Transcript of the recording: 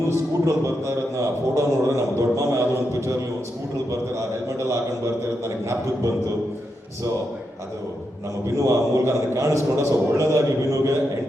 ಸ್ಕೂಟ್ರಲ್ಲಿ ಬರ್ತಾ ಇರೋದನ್ನ ಫೋಟೋ ನೋಡಿದ್ರೆ, ನಮ್ಮ ದೊಡ್ಡ ಮಾಮ ಯಾವುದೋ ಒಂದು ಪಿಕ್ಚರ್ಲಿ ಒಂದು ಸ್ಕೂಟ್ರಲ್ಲಿ ಬರ್ತಾರೆ, ಆ ಹೆಲ್ಮೆಟ್ ಎಲ್ಲ ಹಾಕೊಂಡು ಬರ್ತಾ ಇರೋದು ನನಗೆ ಜ್ಞಾಪಕಕ್ಕೆ ಬಂತು. ಸೊ ಅದು ನಮ್ಮ ವಿನು ಆ ಮೂಲಕ ನನಗೆ ಕಾಣಿಸ್ಕೊಂಡ. ಸೊ ಒಳ್ಳೇದಾಗಲಿ ವಿನುಗೆ.